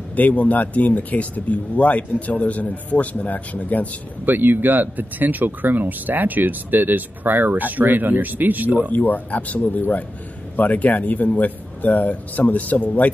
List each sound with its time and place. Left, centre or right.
0.1 s speech: left
4.3 s speech: right
8.9 s speech: left